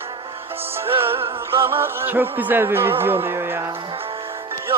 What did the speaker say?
Çok güzel bir video oluyor ya.